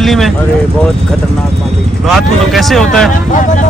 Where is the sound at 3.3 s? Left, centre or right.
Left.